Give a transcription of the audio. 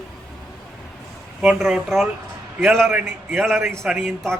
போன்றவற்றால் ஏழரை சனியின் தாக்கம்.